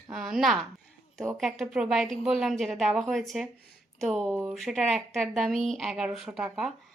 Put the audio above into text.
না। তো ওকে একটা প্রোবায়োটিক বললাম যেটা দেওয়া হয়েছে, তো সেটার একটার দামই 1100 টাকা।